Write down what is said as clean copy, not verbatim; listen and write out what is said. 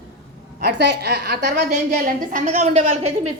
అటు సైడ్. ఆ తర్వాత ఏం చేయాలంటే సన్నగా ఉండే వాళ్ళకైతే మీరు.